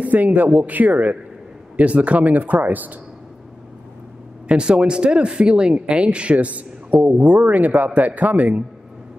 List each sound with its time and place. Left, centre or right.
0.0 s speech: right
4.5 s speech: right